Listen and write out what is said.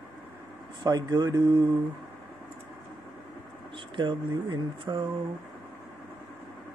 If I go to HWiNFO.